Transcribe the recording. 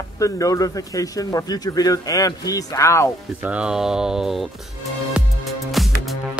The notification for future videos, and peace out. Peace out.